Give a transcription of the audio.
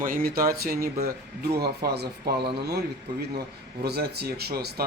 Імітацію, ніби друга фаза впала на 0, відповідно, в розетці, якщо